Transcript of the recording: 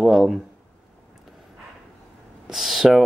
Well. So